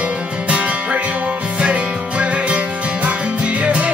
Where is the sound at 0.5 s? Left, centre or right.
Right.